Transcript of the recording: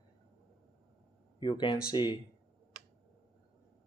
You can see.